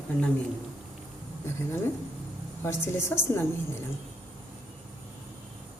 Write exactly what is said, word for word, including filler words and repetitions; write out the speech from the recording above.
নামিয়ে নেব। দেখেন, আমি hot chilli sauce নামিয়ে নিলাম।